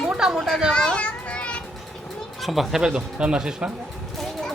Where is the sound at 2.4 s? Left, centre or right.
Centre.